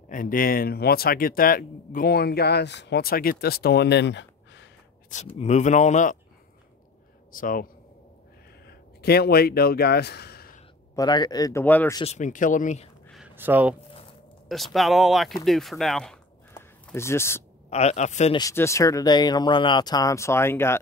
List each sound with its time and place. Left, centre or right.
0.1 s speech: left
5.1 s speech: left
7.3 s speech: left
11.0 s speech: centre
12.0 s speech: left
13.0 s a sound: centre
14.5 s speech: centre
17.6 s speech: left
18.4 s speech: centre